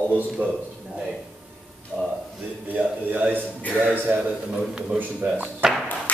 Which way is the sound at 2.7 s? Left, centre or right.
Right.